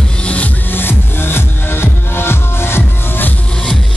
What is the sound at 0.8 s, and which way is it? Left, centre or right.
Music, left.